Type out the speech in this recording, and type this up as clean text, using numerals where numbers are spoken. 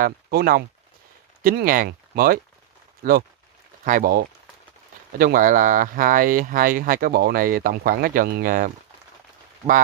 Cú nông 9.000 mới luôn, hai bộ. Nói chung vậy là hai cái bộ này tầm khoảng cái chừng 3.